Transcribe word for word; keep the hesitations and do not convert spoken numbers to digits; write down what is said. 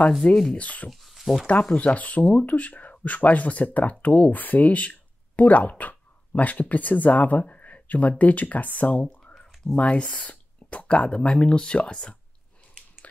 Fazer isso, voltar para os assuntos os quais você tratou ou fez por alto, mas que precisava de uma dedicação mais focada, mais minuciosa.